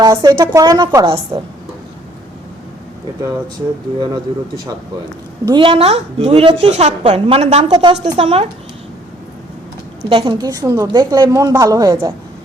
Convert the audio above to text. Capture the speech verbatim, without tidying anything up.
আছে। এটা কয় আনা করা আছে? এটা হচ্ছে দুই আনা দুই রত্তি সাত পয়েন্ট। দুই আনা দুই রত্তি সাত পয়েন্ট, মানে দাম কত আসতেছে আমার? দেখেন কি সুন্দর, দেখলে মন ভালো হয়ে যায়।